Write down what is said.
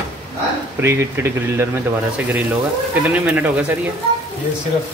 Pre heated griller में दोबारा से ग्रिल होगा। कितने मिनट होगा सर ये? ये सिर्फ।